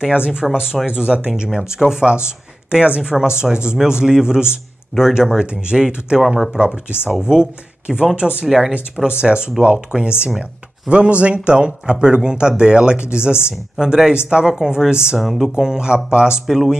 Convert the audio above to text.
Tem as informações dos atendimentos que eu faço, tem as informações dos meus livros, Dor de Amor Tem Jeito, Teu Amor Próprio Te Salvou, que vão te auxiliar neste processo do autoconhecimento. Vamos então à pergunta dela, que diz assim: André, estava conversando com um rapaz pelo